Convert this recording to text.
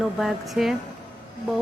ભાગ છે. બહુ.